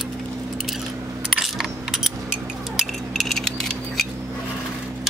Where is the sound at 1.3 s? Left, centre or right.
Centre.